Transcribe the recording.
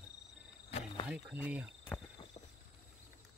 네, 많이 컸네요.